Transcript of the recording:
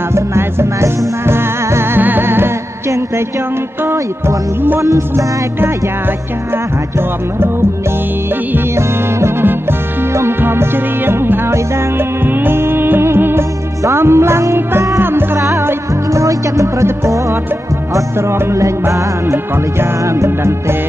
ស្នេហ៍ស្នេហ៍ស្នេហ៍ ចឹងតែចង់កយគន់មុនស្នេហ៍កាយាចាជាប់រូបនាង ខ្ញុំខំច្រៀងឲ្យដឹង សំឡឹងតាមក្រោយខ្លោយចិនប្រតិពត អត់ទ្រាំលែងបានកល្យានដឹងទេ។